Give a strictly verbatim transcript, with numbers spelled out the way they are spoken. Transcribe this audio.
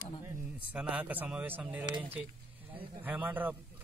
సన్నాహక సమావేశం నిర్వహించి హైమాండ్ర.